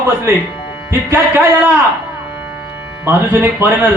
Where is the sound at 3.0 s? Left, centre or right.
Right.